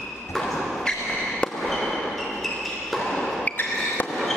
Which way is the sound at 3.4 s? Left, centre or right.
Left.